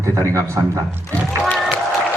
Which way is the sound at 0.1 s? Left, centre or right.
Right.